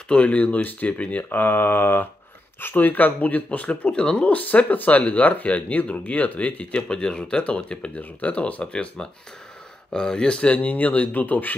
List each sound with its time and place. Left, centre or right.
0.1 s speech: left
8.0 s speech: left